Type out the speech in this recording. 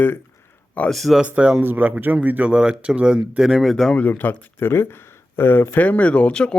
Sizi asla yalnız bırakmayacağım. Videolar açacağım. Zaten denemeye devam ediyorum taktikleri. FM'de olacak.